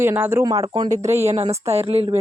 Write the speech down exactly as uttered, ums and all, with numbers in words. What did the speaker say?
ಏನಾದರೂ ಮಾಡ್ಕೊಂಡಿದ್ರೆ ಏನು ಅನ್ನಿಸ್ತಾ ಇರಲಿಲ್ವೇನೋ.